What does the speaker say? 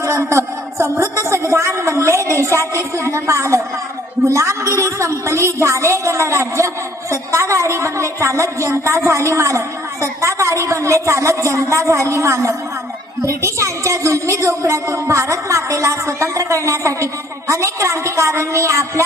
ग्रंथ, समृद्ध संविधान बनले देशाचे सुज्ञ पालक. गुलामगिरी संपली, झाले गणराज्य, सत्ताधारी बनले चालक, जनता झाली मालक. सत्ताधारी बनले चालक, जनता झाली मालक. ब्रिटिशांच्या जुलमी जोखड्यातून भारत मातेला स्वतंत्र करण्यासाठी अनेक क्रांतिकारांनी आपल्या.